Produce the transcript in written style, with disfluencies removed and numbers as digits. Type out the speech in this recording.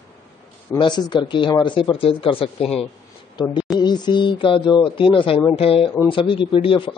Message करके हमारे से परचेज कर सकते हैं। तो DEC का जो 3 असाइनमेंट हैं उन सभी की PDF।